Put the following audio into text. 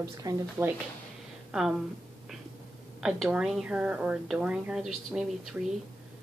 Kind of like adorning her or adoring her. There's maybe three.